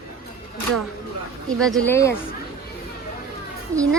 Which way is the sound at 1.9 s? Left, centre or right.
Centre.